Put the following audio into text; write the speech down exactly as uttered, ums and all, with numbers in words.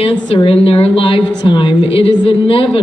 Cancer in their lifetime, it is inevitable.